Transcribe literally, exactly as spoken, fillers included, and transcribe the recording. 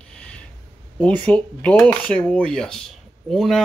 Uso dos cebollas, una.